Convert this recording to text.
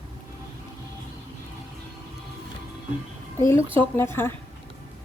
นี่ลูกชกนะคะ